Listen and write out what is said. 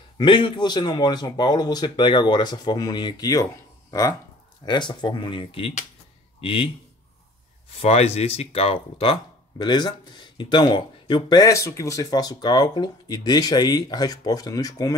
Mesmo que você não more em São Paulo, você pega agora essa formulinha aqui, ó, tá? Essa formulinha aqui e faz esse cálculo, tá? Beleza? Então, ó, eu peço que você faça o cálculo e deixe aí a resposta nos comentários.